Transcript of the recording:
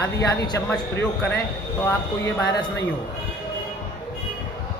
आधी आधी चम्मच प्रयोग करें तो आपको ये वायरस नहीं होगा।